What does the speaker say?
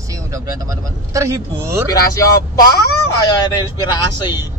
Mudah-mudahan teman-teman terhibur. Inspirasi apa? Ayo ada inspirasi.